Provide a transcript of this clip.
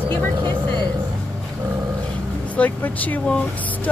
Give her kisses. He's like, but she won't stop.